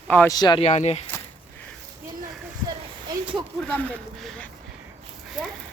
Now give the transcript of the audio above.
Ağaçlar yani. Gelin arkadaşlar, en çok buradan belli burada. Gel.